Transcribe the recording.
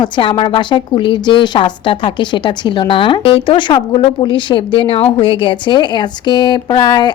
হচ্ছে আমার বাসায় কুলির যে সাজটা থাকে সেটা ছিল না। এই তো সবগুলো পুলির শেপ দিয়ে নেওয়া হয়ে গেছে। আজকে প্রায়